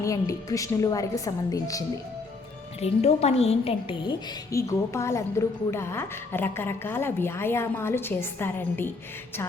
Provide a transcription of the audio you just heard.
అండి కృష్ణులు వారికి సంబంధించింది. రెండో పని ఏంటంటే ఈ గోపాలందరూ కూడా రకరకాల వ్యాయామాలు చేస్తారండి.